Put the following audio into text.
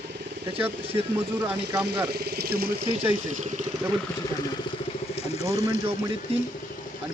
त्याच्यात शेतमजूर आणि कामगार तिचे मुलं 46 आहेत डबल PG करणारे आणि गव्हर्नमेंट जॉबमध्ये 3 आणि.